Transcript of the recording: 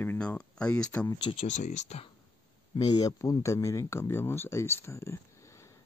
Terminado. Ahí está, muchachos, ahí está. Media punta, miren, cambiamos, ahí está.